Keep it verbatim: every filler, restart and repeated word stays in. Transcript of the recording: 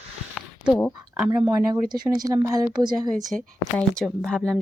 তো আমরা ময়নাগুড়িতে শুনেছিলাম ভালো পূজা হয়েছে, তাই ভাবলাম।